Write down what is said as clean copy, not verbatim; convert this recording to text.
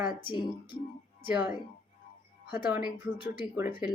জি কি জয়। হয়তো অনেক ভুল ত্রুটি করে ফেললাম।